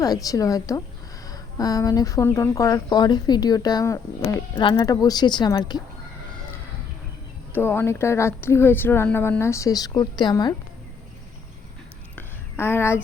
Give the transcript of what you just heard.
বাজছিল হয়তো, মানে phone tone করার পরে ভিডিওটা রান্নাটা বসিয়েছিলাম আর কি। তো অনেকটা রাত্রি হয়েছিল রান্না বান্না শেষ করতে আমার। আর আজ।